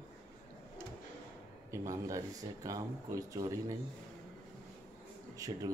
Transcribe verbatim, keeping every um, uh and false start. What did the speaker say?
ईमानदारी से काम, कोई चोरी नहीं। शेड्यूल।